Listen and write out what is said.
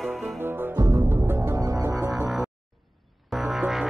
(no speech)